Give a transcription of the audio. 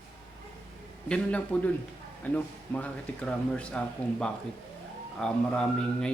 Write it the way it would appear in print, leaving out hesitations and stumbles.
Ganun lang po dun. Ano, mga katikramers, kung bakit maraming ngayon.